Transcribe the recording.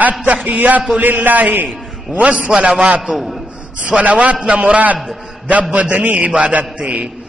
التحیات لله والصلوات، صلوات نه مراد د بدنی عبادت دی.